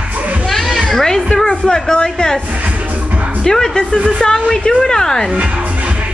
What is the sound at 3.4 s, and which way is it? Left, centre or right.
A woman's voice, centre.